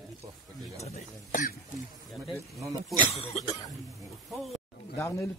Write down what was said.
Dak neli.